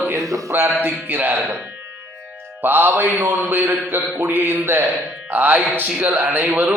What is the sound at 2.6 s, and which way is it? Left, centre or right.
Speech, right.